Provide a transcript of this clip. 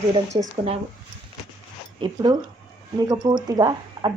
దూరం చేసుకున్నావు. ఇప్పుడు నీకు పూర్తిగా.